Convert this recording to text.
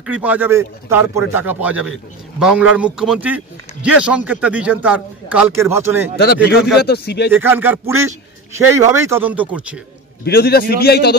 চাকরি পাওয়া যাবে, তারপরে টাকা পাওয়া যাবে। বাংলার মুখ্যমন্ত্রী যে সংকেতটা দিয়েছেন তার কালকের ভাষণে, এখানকার পুলিশ সেইভাবেই তদন্ত করছে। বিরোধীরা সিবিআই।